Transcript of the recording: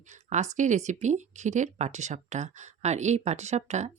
আজকের রেসিপি ক্ষীরের পাটিসাপটা। আর এই পাটিসাপটা